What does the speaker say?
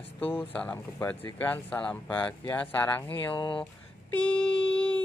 Salam kebajikan, salam bahagia, sarang hiu.